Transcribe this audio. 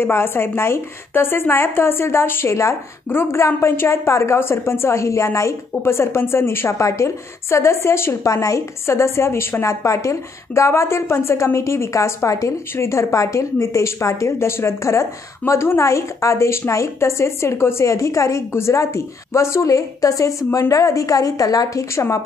बाळासाहेब नाईक तसेच नायब तहसीलदार शेलार, ग्रुप ग्रामपंचायत पारगाव सरपंच अहिल्या नाईक, उपसरपंच निशा पाटील, सदस्य शिल्पा नाईक, सदस्य विश्वनाथ पाटील, गावातील पंच कमिटी विकास पाटील, श्रीधर पाटील, नितेश पाटील, दशरथ घरत, मधु नाईक, आदेश नाईक तसेच सिडकोचे अधिकारी गुजराती वसुले तसेच मंडळ अधिकारी तलाठी क्षमा.